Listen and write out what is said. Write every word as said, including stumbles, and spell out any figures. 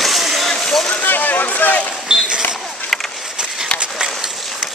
Go to the net, go to the net.